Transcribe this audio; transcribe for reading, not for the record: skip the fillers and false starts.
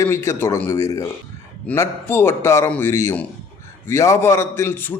சேமிக்க தொடங்குவீர்கள். நட்பு வட்டாரம் விரியும். வியாபாரத்தில்.